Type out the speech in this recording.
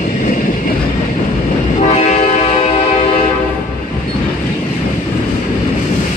(no speech)